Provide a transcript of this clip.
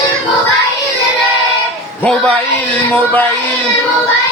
Mobile mobile.